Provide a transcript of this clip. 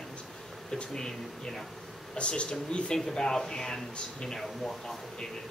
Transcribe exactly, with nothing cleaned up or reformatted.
Between, you know, a system we think about and, you know, more complicated.